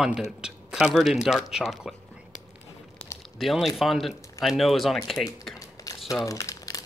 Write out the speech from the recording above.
Fondant covered in dark chocolate. The only fondant I know is on a cake, so.